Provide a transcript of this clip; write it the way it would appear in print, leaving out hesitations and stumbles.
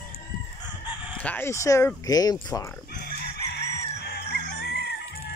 Kaiser Game Farm.